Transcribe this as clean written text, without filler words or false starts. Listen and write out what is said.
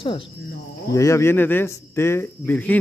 No. Y ella viene desde Virginia.